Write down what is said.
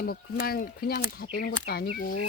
뭐 그냥 다 되는 것도 아니고.